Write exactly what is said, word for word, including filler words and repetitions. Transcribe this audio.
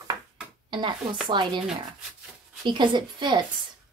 And that will slide in there because it fits.